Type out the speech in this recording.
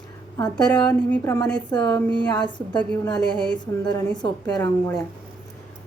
तर नेहमीप्रमाणेच मी आजसुद्धा घेऊन आले आहे सुंदर आणि सोप्या रांगोळ्या.